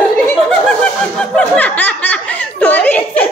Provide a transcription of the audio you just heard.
Sorry.